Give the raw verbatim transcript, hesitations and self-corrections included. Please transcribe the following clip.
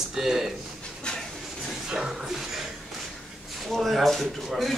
Day. What happened to our